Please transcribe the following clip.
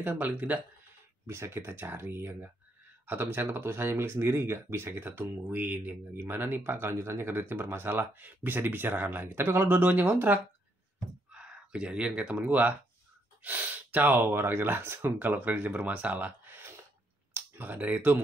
Kan paling tidak bisa kita cari ya enggak. Atau misalnya tempat usahanya milik sendiri nggak bisa kita tungguin ya enggak. Gimana nih Pak kelanjutannya, kreditnya bermasalah, bisa dibicarakan lagi. Tapi kalau dua-duanya ngontrak, kejadian kayak temen gua, ciao orangnya langsung kalau kreditnya bermasalah. Maka dari itu.